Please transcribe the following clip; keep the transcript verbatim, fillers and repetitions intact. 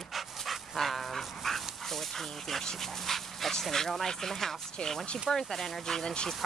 Um, so which means, you know, she, that she's gonna be real nice in the house too. When she burns that energy, then she's